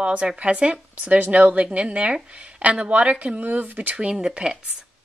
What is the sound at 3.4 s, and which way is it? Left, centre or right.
Speech, right.